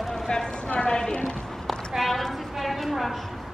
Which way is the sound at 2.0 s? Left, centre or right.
Centre.